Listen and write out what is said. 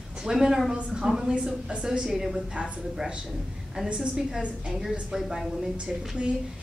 Women are most commonly associated with passive aggression, and this is because anger displayed by women typically